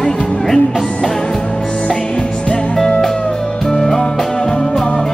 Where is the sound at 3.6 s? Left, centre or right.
Centre.